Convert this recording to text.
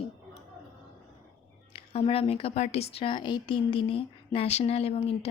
আমরা মেকআপ আর্টিস্টরা এই 3 দিনে ন্যাশনাল এবং।